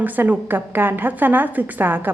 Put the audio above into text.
สนุกกับการทัศนศึกษากับ